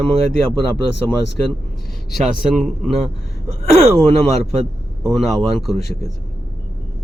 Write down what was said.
मग ती आपण आपला समाजकन शासन ओना मार्फत ओन आवाहन करू शकायचं.